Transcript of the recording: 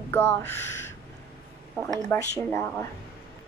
Gosh. Okay, brush nyo na ako.